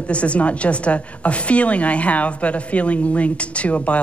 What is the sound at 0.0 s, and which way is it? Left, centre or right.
Speech, left.